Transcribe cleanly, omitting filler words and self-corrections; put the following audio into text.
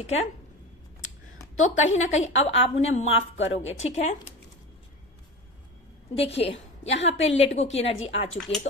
ठीक है, तो कहीं ना कहीं अब आप उन्हें माफ करोगे, ठीक है। देखिए यहाँ पे let go की एनर्जी आ चुकी है, तो।